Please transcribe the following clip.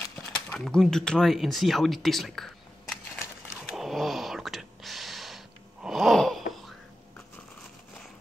I'm going to try and see how it tastes like. Oh, look at that. Oh.